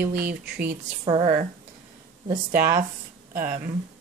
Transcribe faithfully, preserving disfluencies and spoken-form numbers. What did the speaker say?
Leave treats for the staff. Um,